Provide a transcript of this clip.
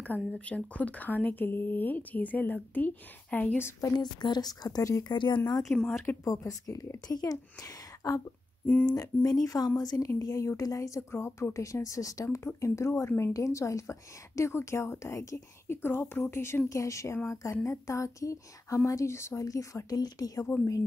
Consumption, खुद खाने के लिए ये चीज़ें लगती हैं, युस पन्निस घरस खतर ये कर या ना कि मार्केट पर्पस के लिए, ठीक है। अब many farmers in India utilize the crop rotation system to improve और मेंटेन सॉइल। देखो क्या होता है कि ये क्रॉप रोटेशन क्या करना ताकि हमारी जो सॉइल की फर्टिलिटी है वो।